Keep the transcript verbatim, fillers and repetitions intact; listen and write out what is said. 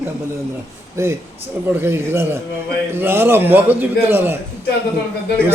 రే చిన్న కొడుక, ఇక్కడికి రారా, రారా, మొఖం చూపుతున్నారా.